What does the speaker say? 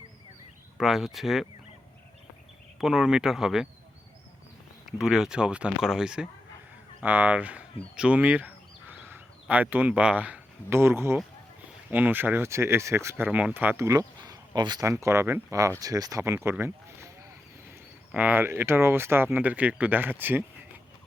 প্রায় হচ্ছে 15 মিটার হবে দূরে হচ্ছে অবস্থান করা হয়েছে। আর জমির আয়তন বা দৈর্ঘ্য অনুসারে হচ্ছে এই সেক্স ফেরোমন ফাঁদগুলো অবস্থান করাবেন বা হচ্ছে স্থাপন করবেন। আর এটার অবস্থা আপনাদেরকে একটু দেখাচ্ছি।